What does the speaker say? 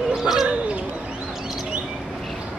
(no speech)